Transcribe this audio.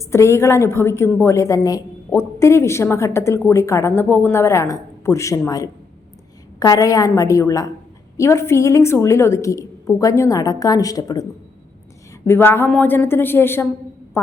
സ്ത്രീകൾ അനുഭവിക്കും പോലെ തന്നെ ഒത്തിരി വിഷമഘട്ടത്തിൽ കൂടി കടന്നു പോകുന്നവരാണ് പുരുഷന്മാരും. കരയാൻ മടിയുള്ള ഇവർ ഫീലിങ്സ് ഉള്ളിലൊതുക്കി പുകഞ്ഞു നടക്കാൻ ഇഷ്ടപ്പെടുന്നു. വിവാഹമോചനത്തിനു ശേഷം.